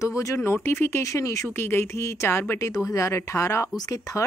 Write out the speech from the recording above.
तो वो जो नोटिफिकेशन इशू की गई थी 4/2018, उसके थर्ड